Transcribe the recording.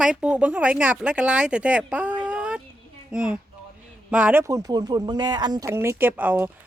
ไม้ปูเบิ่งเข้าไว้งับแล้วก็ลายแต่แท้ป๊าด มาเด้อพูนพูนพูนเบิ่งแน่อันทางนี้เก็บเอา